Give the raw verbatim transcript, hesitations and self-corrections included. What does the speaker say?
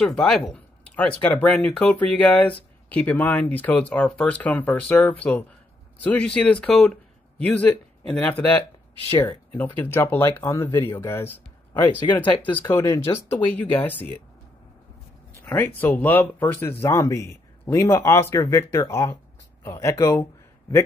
Survival. All right, so got a brand new code for you guys. Keep in mind, these codes are first come, first serve. So as soon as you see this code, use it. And then after that, share it. And don't forget to drop a like on the video, guys. All right, so you're gonna type this code in just the way you guys see it. All right, so Love versus Zombie. Lima, Oscar, Victor, uh, Echo, Victor.